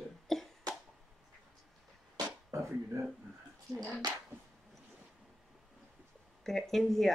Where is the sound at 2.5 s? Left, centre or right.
Right.